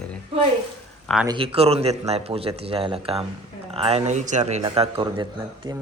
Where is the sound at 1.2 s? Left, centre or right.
Centre.